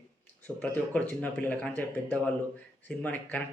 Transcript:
So ప్రతి ఒక్కరు చిన్న పిల్లల కాంచి పెద్దవాళ్ళు సినిమాని కనెక్ట్.